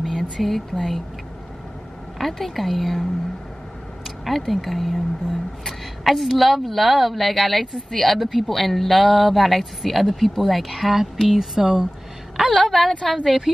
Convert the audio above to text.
Romantic? Like, I think I am, but I just love love. Like, I like to see other people in love. I like to see other people like happy. So I love Valentine's Day.